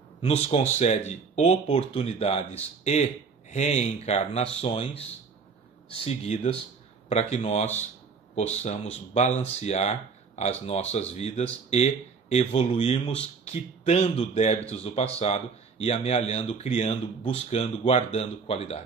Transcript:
Nos concede oportunidades e reencarnações seguidas para que nós possamos balancear as nossas vidas e evoluirmos, quitando débitos do passado e amealhando, criando, buscando, guardando qualidade.